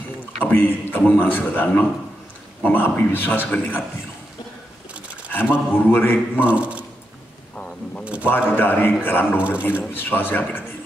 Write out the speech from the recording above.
අපි තමුන්නාන්සේලා දන්නවා, අපි විශ්වාස කරන එකක් තියෙනවා. හැම ගුරුවරයෙක්ම උපාධිධාරියෙක් කරන්න ඕන කියන විශ්වාසය අපිට තියෙනවා.